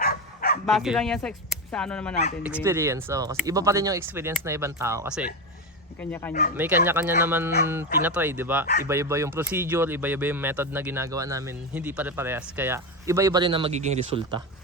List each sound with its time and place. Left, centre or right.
0.0 s bow-wow: left
0.6 s speech: centre
2.6 s speech: centre
6.0 s speech: centre
6.6 s speech: centre